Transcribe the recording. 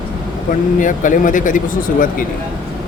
आपण या कलेमध्ये कधीपासून सुरुवात केली?